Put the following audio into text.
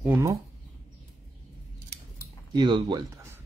1 y dos vueltas.